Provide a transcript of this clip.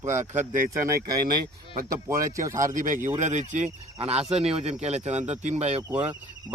खत द्यायचं नाही, काही नाही, फक्त पोळ्याची अर्धी बॅग युरिया द्यायची. आणि असं नियोजन केल्याच्या नंतर 3 बाय 1 वर.